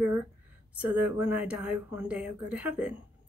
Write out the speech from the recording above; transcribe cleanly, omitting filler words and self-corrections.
So that when I die one day I'll go to heaven.